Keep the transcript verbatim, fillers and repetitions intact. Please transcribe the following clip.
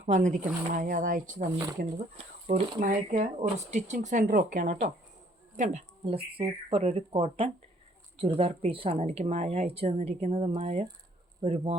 വന്നിരിക്കുന്നത്. മായ അത് അയച്ചു തന്നിരിക്കുന്നത്. ഒരു മായയ്ക്ക് ഒരു സ്റ്റിച്ചിങ് സെൻറ്ററും ഒക്കെയാണ് കേട്ടോ. കണ്ട, നല്ല സൂപ്പർ ഒരു കോട്ടൺ ചുരിദാർ പീസാണ് എനിക്ക് മായ അയച്ചു തന്നിരിക്കുന്നത്. മായ ഒരുപാട്.